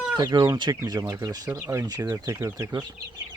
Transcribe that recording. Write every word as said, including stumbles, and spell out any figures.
Tekrar onu çekmeyeceğim arkadaşlar. Aynı şeyleri tekrar tekrar.